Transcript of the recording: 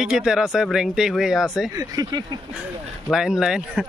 की तरह सब रेंगते हुए यहाँ से लाइन लाइन।